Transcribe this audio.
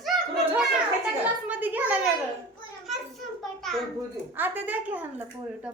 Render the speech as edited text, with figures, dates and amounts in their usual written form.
छोट्या छोट्या ग्लास मध्ये घ्या ना वेगळं. आता द्या की ह्यांना पोळी.